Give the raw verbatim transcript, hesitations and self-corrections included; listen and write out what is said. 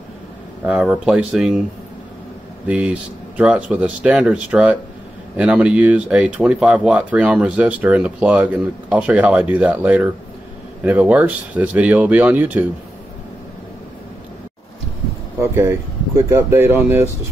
Uh, replacing the struts with a standard strut, and I'm gonna use a twenty-five watt three ohm resistor in the plug, and I'll show you how I do that later. And if it works, this video will be on YouTube. Okay, quick update on this. Just